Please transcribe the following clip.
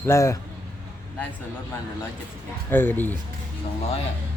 เลอ ได้ส่วนลดมาเหลือ171 เออดี 200อ่ะ